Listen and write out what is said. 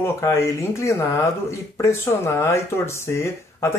Colocar ele inclinado e pressionar e torcer até